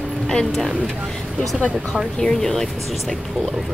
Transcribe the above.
And they just have like a car here, and you're like supposed to just like pull over.